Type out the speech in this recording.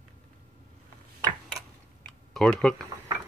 Cord hook.